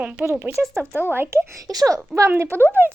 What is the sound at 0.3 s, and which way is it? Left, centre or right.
Speech, right.